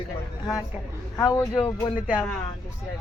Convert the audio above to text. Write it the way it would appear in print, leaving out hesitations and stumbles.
हाँ, क्या? हाँ, वो जो बोले थे आप. हाँ, दूसरा.